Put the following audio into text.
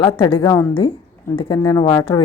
తడిగా ఉంది, అందుకని నేను వాటర్.